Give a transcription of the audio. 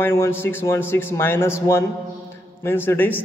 1616 minus 1 means it is.